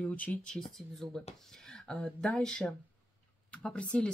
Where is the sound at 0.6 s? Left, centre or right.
Centre.